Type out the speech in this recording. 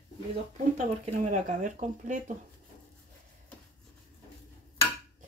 De dos puntas porque no me va a caber completo.